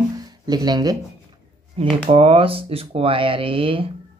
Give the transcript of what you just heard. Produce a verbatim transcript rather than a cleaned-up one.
लिख लेंगे। ये cos square A.